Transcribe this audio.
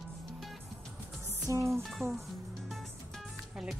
5. Olha.